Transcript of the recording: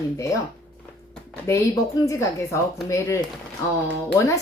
인데요. 네이버 콩지각에서 구매를 원하시는